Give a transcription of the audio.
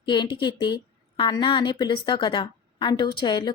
ఏంటి కీర్తి, అన్నా అని పిలుస్తావు కదా అంటూ చైర్లో.